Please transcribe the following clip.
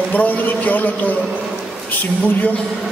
Τον Πρόεδρο και όλο το Συμβούλιο.